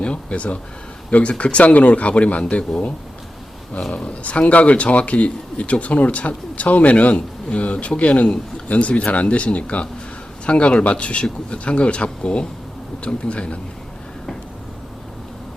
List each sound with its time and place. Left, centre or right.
0.0 s speech: left
3.9 s speech: left